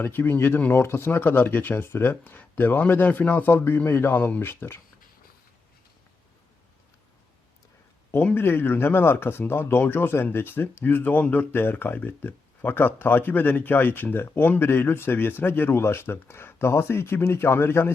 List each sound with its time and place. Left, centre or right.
0.0 s speech: left
8.4 s speech: left